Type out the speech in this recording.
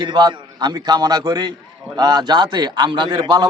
আশীর্বাদ আমি কামনা করি, যাতে আপনাদের ভালো।